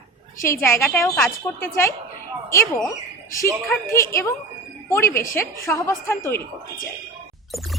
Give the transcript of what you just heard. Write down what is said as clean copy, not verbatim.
সেই জায়গাটায়ও কাজ করতে চাই এবং শিক্ষার্থী এবং পরিবেশের সহাবস্থান তৈরি করতে চাই।